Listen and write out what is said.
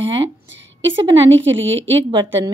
हैं। इसे बनाने के लिए एक बर्तन में।